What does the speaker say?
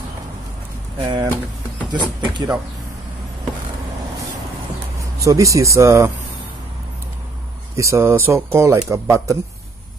And just take it out. So this is a so-called like a button.